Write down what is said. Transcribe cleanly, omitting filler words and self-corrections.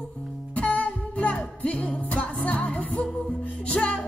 Est le pire face à vous. Je